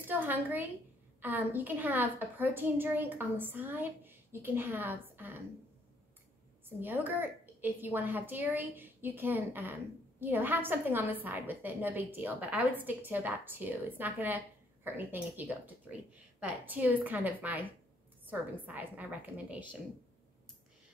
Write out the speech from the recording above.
Still hungry, you can have a protein drink on the side. You can have some yogurt if you want to have dairy. You can, you know, have something on the side with it, no big deal. But I would stick to about 2. It's not going to hurt anything if you go up to 3. But 2 is kind of my serving size, my recommendation.